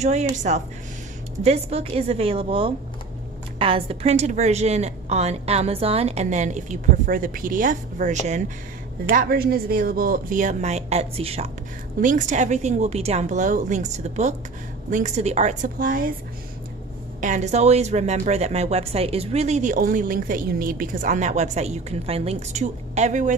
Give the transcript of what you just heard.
Enjoy yourself. This book is available as the printed version on Amazon, and then if you prefer the PDF version, that version is available via my Etsy shop. Links to everything will be down below, links to the book, links to the art supplies. And as always, remember that my website is really the only link that you need, because on that website you can find links to everywhere.